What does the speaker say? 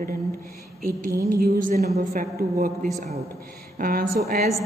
118. Use the Numberfact to work this out. So as